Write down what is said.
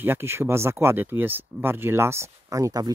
Jakieś chyba zakłady. Tu jest bardziej las, ani tabliczki.